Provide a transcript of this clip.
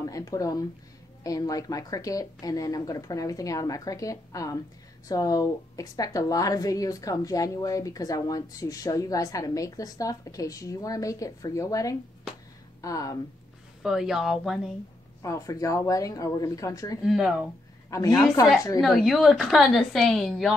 And put them in like my Cricut, and then I'm going to print everything out of my Cricut. So expect a lot of videos come January because I want to show you guys how to make this stuff in case you want to make it for your wedding. For y'all wedding. Oh, for y'all wedding, or we're going to be country? No. I mean, I'm country. No, you were kind of saying y'all.